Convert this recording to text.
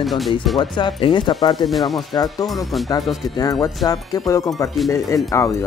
En donde dice WhatsApp. En esta parte me va a mostrar todos los contactos que tengan WhatsApp que puedo compartirle el audio.